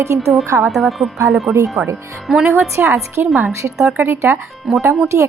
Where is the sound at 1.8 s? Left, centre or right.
Right.